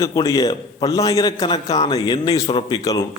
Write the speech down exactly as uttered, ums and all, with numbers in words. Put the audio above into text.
இருக்கக்கூடிய பல்லாயிரக்கணக்கான எண்ணெய் சுரப்பிகளும்.